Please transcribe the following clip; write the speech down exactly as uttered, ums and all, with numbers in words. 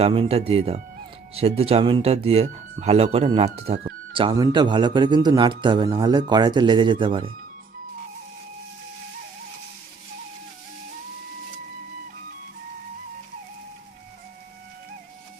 চাউমিনটা দিয়ে দাও। সেদ্ধ চাউমিনটা দিয়ে ভালো করে নাড়তে থাকো। চাউমিনটা ভালো করে কিন্তু নাড়তে হবে, নাহলে কড়াইতে লেগে যেতে পারে।